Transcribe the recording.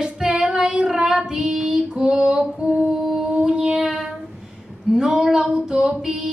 Bestela irratiko kuña, nola utopia.